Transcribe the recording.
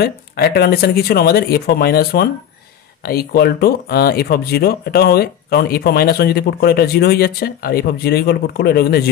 আরেকটা কন্ডিশন কী ছিল আমাদের? F of minus one equal to f of zero, এটাও হবে, কারণ F of minus one যদি পুট করে, এটা জিরো হয়ে যাচ্ছে, আর f of zero equal put করলে এটা কিন্তু।